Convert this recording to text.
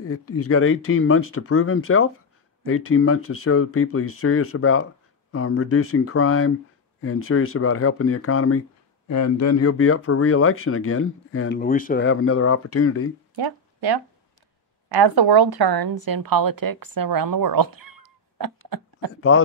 He's got 18 months to prove himself, 18 months to show people he's serious about reducing crime and serious about helping the economy. And then he'll be up for re-election again, and Louesa will have another opportunity. Yeah, yeah. As the world turns in politics around the world.